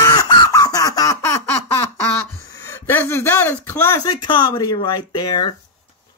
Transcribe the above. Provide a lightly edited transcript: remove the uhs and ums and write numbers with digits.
That is classic comedy right there.